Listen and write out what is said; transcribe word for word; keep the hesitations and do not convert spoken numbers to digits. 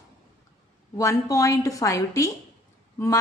one point five t.